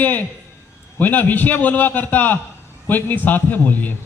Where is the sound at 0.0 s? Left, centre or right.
Left.